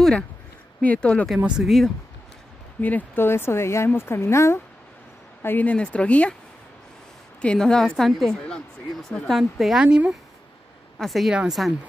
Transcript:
Mire todo lo que hemos subido. Mire todo eso de allá hemos caminado. Ahí viene nuestro guía, que nos da bastante ánimo a seguir avanzando.